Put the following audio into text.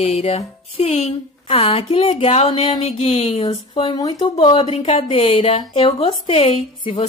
Fim. Ah, que legal, né, amiguinhos? Foi muito boa a brincadeira. Eu gostei. Se você